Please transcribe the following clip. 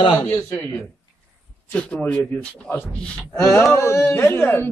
Diye söylüyor. Çıktım oraya diyor. Açtım. Ya neler?